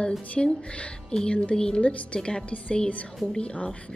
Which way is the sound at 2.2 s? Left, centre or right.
Centre.